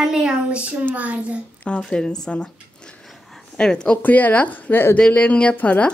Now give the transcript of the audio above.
Tane yanlışım vardı. Aferin sana. Evet, okuyarak ve ödevlerini yaparak.